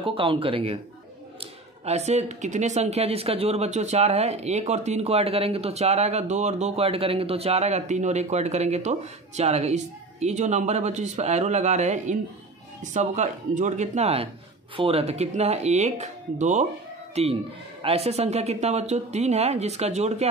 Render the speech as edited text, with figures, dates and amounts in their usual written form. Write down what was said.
को काउंट करेंगे। ऐसे कितने संख्या जिसका जोड़ बच्चों 4 है, 1 और 3 को ऐड करेंगे तो 4 आएगा, 2 और 2 को ऐड करेंगे तो 4 आएगा, 3 और 1 को ऐड करेंगे तो 4 आएगा। ये जो नंबर है बच्चों जिस पर एरो लगा रहे हैं, इन सब का जोड़ कितना है, 4 है। तो कितना है, 1 2 3। ऐसे संख्या कितना बच्चों 3 है जिसका जोड़ क्या।